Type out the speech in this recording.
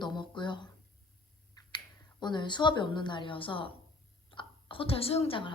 넘었고요. 오늘 수업이 없는 날이어서 호텔 수영장을.